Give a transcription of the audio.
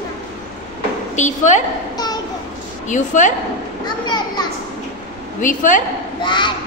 T for tiger. U for umbrella. V for Van.